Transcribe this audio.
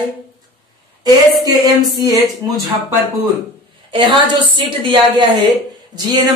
SKMCH Muzaffarpur, यहाँ जो seat दिया गया है GNM।